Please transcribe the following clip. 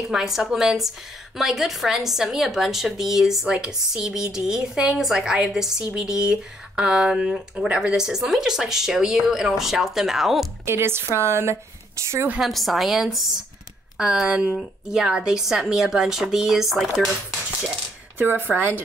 My supplements. My good friend sent me a bunch of these like CBD things. Like I have this CBD, whatever this is. Let me just like show you and I'll shout them out. It is from TruHemp Science. Yeah, they sent me a bunch of these like through a friend.